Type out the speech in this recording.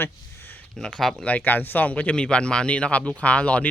นะครับ รายการซ่อมก็จะมีประมาณนี้นะครับ ลูกค้ารอนิด